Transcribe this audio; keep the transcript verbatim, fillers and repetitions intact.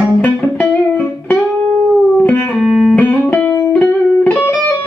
(no speech)